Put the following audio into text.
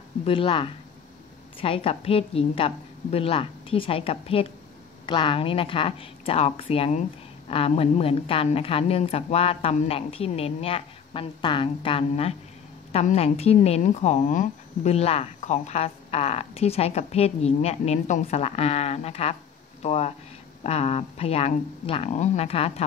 была ใช้กับเพศหญิงกับ была ที่ใช้กับเพศ กลางนี่นะคะ จะออกเสียง เหมือนกันนะคะ เนื่องจากว่าตำแหน่งที่เน้นเนี่ยมันต่างกันนะ ตำแหน่งที่เน้นของ была ของ ที่ใช้กับเพศหญิงเนี่ยเน้นตรงสระอานะคะ ตัว พยางค์หลังนะคะท